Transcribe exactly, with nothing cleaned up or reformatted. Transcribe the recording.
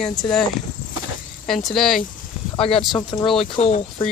And today, and today, I got something really cool for you.